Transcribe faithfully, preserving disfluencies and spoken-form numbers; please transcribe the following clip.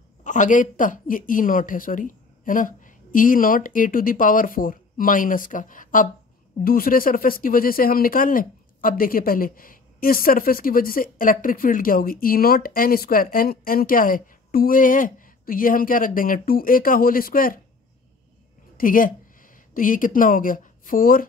आ गया इतना, ये ई नॉट है, सॉरी है ना, E naught A to the power four minus का। अब दूसरे सरफेस की वजह से हम निकाल लें। अब देखिए पहले इस सरफेस की वजह से इलेक्ट्रिक फील्ड क्या होगी, E naught N square, N N क्या है, टू ए है, तो ये हम क्या रख देंगे, टू ए का होल स्क्वायर, ठीक है। तो ये कितना हो गया, फोर।